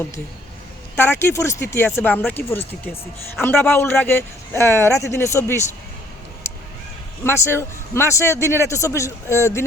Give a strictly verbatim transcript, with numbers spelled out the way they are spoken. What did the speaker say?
মধ্যে তারা কি পরিস্থিতি আছে বা আমরা কি পরিস্থিতি আছি। আমরা বাউল রাগে রাতে দিনে চব্বিশ মাসে মাসে দিনে রাতে চব্বিশ দিনে।